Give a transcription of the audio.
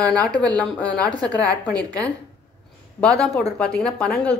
நாட்டு வெல்லம், நாட்டு சர்க்கரை ஆட் பண்ணியிருக்கேன். பாதாம் பவுடர் பார்த்தீங்கன்னா பனங்கள்.